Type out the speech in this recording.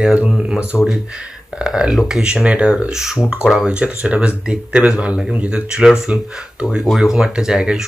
দেরাদুন মাসৌরির লোকেশনে এটা শ্যুট করা হয়েছে, তো সেটা বেশ দেখতে বেশ ভালো লাগে। যেহেতু থ্রিলার ফিল্ম, তো ওই রকম একটা জায়গায়।